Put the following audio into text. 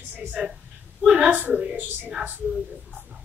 They said, boy, that's really interesting, that's really different.